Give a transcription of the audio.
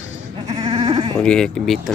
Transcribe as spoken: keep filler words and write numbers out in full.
और ये एक बीतल।